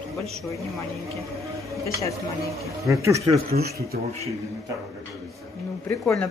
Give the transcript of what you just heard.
Большой, не маленький. Это сейчас маленький. Ну то, что я скажу, что это вообще элементарно готовится. Ну, прикольно.